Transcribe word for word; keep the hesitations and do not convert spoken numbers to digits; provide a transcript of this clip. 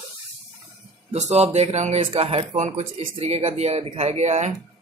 दोस्तों आप देख रहे होंगे इसका हेडफोन कुछ इस तरीके का दिया दिखाया गया है।